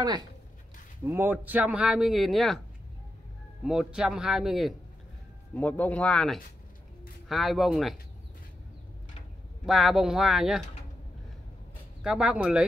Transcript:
Này 120.000 nhá. 120.000. Một bông hoa này, hai bông này, ba bông hoa nhá. Các bác mà lấy.